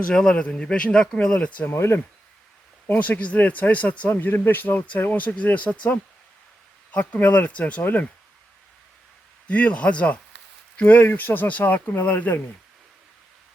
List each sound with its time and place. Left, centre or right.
0.1 s speech: centre
1.7 s speech: left
2.8 s speech: left
4.2 s speech: left
9.5 s speech: left